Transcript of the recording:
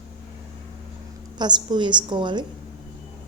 పసుపు వేసుకోవాలి.